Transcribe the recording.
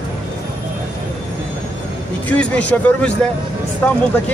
200 bin şoförümüzle İstanbul'daki